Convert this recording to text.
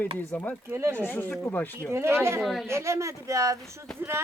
Zaman susuzluk mu başlıyor? Gelemedi. Gelemedi be abi. Şu ziraat.